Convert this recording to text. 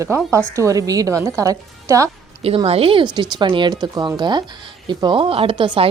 First ஒரு bead வந்து கரெக்டாக இது மாதிரி ஸ்டிச் பண்ணி எடுத்துக்கோங்க. இப்போது அடுத்த.